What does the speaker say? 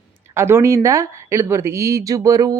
ಆ ದೋಣಿಯಿಂದ ಇಳಿದು ಬರುತ್ತೆ. ಈಜು ಬರುವ.